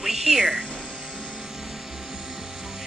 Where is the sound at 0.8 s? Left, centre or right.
Right.